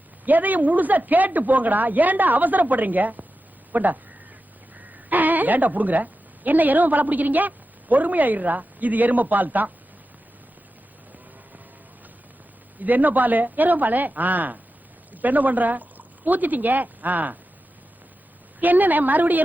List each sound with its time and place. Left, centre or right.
0.3 s speech: right
5.0 s a woman's voice: right
12.8 s speech: right
18.6 s speech: right